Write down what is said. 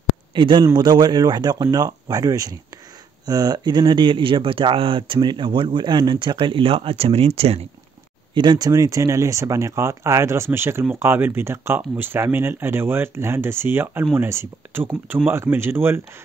إذا المدور إلى الوحدة قلنا 21. إذا هذه هي الإجابة تاع التمرين الأول، والآن ننتقل إلى التمرين الثاني. إذا التمرين الثاني عليه 7 نقاط. أعد رسم الشكل المقابل بدقة مستعملا الأدوات الهندسية المناسبة، ثم أكمل جدول.